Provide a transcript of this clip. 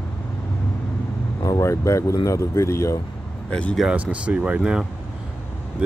All right, back with another video. As you guys can see right now,